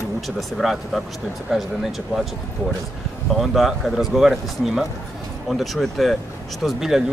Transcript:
Privuče da se vrate tako što im se kaže da neće plaćati porez. Pa onda kad razgovarate s njima, onda čujete što zbilja ljudi